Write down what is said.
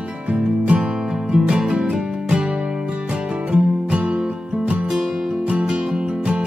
(no speech)